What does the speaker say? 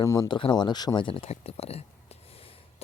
মন্ত্রখানা অনেক সময় যেন থাকতে পারে।